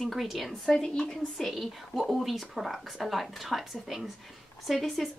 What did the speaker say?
Ingredients so that you can see what all these products are like, the types of things. So this is